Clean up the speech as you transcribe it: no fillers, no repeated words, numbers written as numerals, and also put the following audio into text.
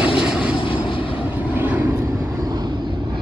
(no speech)